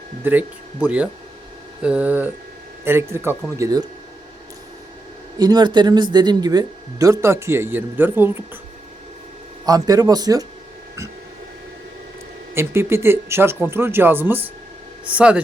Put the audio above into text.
Direkt buraya elektrik akımı geliyor. İnverterimiz dediğim gibi 4 aküye 24 voltluk amperi basıyor. MPPT şarj kontrol cihazımız sadece